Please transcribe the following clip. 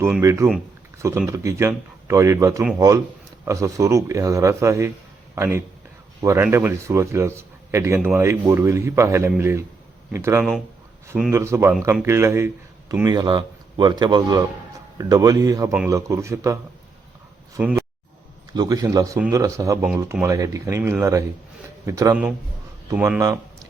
दोन बेडरूम, स्वतंत्र kitchen, toilet, bathroom, hall असं स्वरूप या घराचं आहे. आणि व्हरांड्यामध्ये सुरुवातीलाच या ठिकाणी तुम्हाला एक बोरवेलही पाहायला मिळेल. मित्रांनो, सुंदरसं बांधकाम केलेलं आहे. तुम्ही याला वरच्या बाजूला डबलही हा बंगला करू शकता. सुंदर लोकेशनला सुंदर असा हा बंगलो तुम्हाला या ठिकाणी मिळणार आहे. मित्रांनो, तुम्हाला.